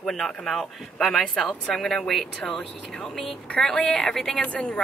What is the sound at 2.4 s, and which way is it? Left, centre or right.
Speech, centre.